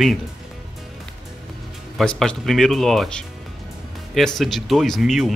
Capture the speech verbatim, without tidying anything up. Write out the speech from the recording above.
Linda. Faz parte do primeiro lote. Essa de dois mil.